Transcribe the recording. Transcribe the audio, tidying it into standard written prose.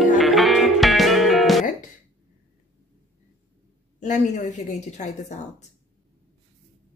We have our chocolate Vienna bread. Let me know if you're going to try this out.